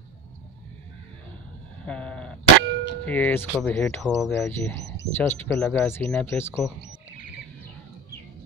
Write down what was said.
ये इसको भी हिट हो गया जी, चेस्ट पे लगा है, सीने पे इसको।